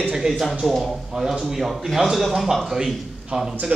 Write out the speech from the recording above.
才可以这样做哦，好，要注意哦。你要这个方法可以，好，你这个。